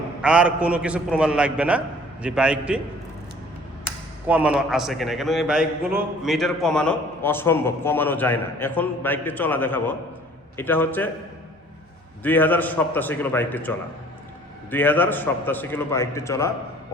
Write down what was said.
আর কোনো কিছু প্রমাণ লাগবে না যে বাইকটি কমানো আছে কিনা, কেন এই বাইকগুলো মিটার কমানো অসম্ভব, কমানো যায় না। এখন বাইকটি চলা দেখাবো। এটা হচ্ছে 2087 কিলো বাইকটি চলা, 2087 কিলো বাইকটি চলা।